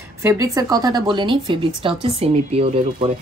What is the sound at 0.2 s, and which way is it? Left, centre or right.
Speech, centre.